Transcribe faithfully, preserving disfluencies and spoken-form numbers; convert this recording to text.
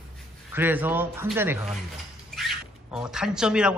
그래서 황변에 강합니다. 어, 단점이라고.